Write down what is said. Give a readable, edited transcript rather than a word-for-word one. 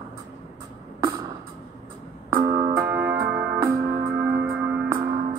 (no speech)